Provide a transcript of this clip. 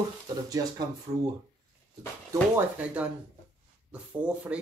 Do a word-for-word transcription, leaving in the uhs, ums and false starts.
That have just come through the door. I think I've done the fourth or